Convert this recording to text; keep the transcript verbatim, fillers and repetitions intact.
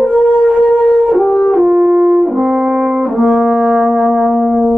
(no speech)